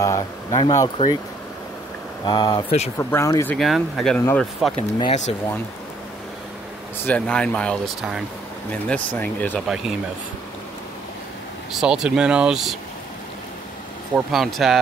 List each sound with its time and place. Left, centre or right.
0.0 s speech: centre
2.2 s speech: centre
3.0 s speech: centre
3.5 s speech: centre
4.7 s speech: left
7.1 s speech: centre
11.7 s speech: centre
14.1 s speech: centre